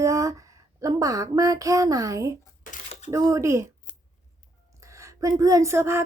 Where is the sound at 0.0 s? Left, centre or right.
Right.